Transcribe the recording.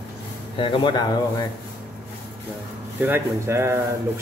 Hay có mớ đào đó bạn ơi. Trước hết mình sẽ luộc.